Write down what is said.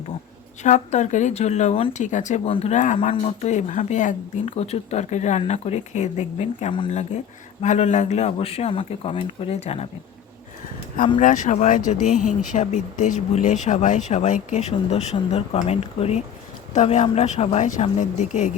সব তরকারি ঝোল লবণ ঠিক আছে বন্ধুরা, আমার মতো এভাবে একদিন কচুর তরকারি রান্না করে খেয়ে দেখবেন কেমন লাগে। ভালো লাগলে অবশ্যই আমাকে কমেন্ট করে জানাবেন। আমরা সবাই যদি হিংসা বিদ্বেষ ভুলে সবাই সবাইকে সুন্দর সুন্দর কমেন্ট করি, তবে আমরা সবাই সামনের দিকে এগিয়ে।